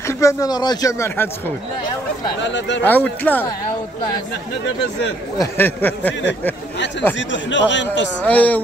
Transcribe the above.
البنان راجع مع الحال سخون. لا لا عاود طلع. عاود طلع. حنا دابا زاد، فهمتيني، عاد تنزيدو حنا وغينقص. ايوا.